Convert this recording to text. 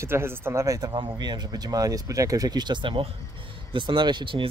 Się trochę zastanawia i to wam mówiłem, że będzie mała niespodzianka już jakiś czas temu. Zastanawia się, czy nie.